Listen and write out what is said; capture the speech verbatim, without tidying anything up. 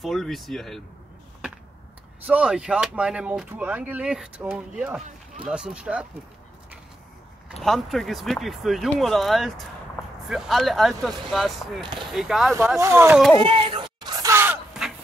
Vollvisierhelm. So, ich habe meine Montur angelegt und ja, lass uns starten. Pumptrack ist wirklich für jung oder alt, für alle Altersklassen, egal was. Wow.